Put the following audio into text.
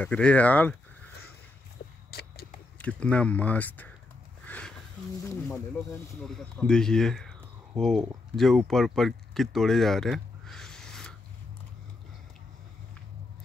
लग रहे यार, कितना मस्त। देखिए वो जो ऊपर ऊपर की तोड़े जा रहे हैं।